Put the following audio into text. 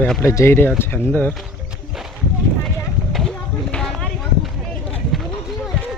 આપણે જઈ રહ્યા છે અંદર.